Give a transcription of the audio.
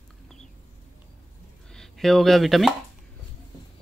ये हो गया विटामिन।